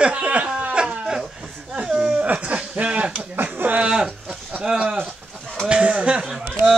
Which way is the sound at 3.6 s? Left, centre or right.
Right.